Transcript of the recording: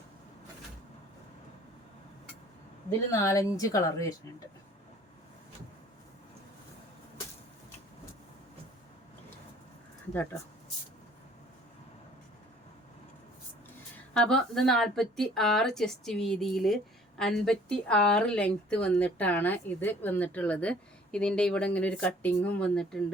ഇതിൽ നാലഞ്ച് കളർ വരുന്നുണ്ട്. ഇതാട്ടോ. അപ്പോൾ ഇത് 46 ചെസ്റ്റ് വീതിയിൽ 56 ലെങ്ത്ത് വന്നിട്ടാണ് ഇത് വന്നിട്ടുള്ളത്. ഇതിന്റെ ഇവിടെ ഇങ്ങനെ ഒരു കട്ടിങ്ങും വന്നിട്ടുണ്ട്.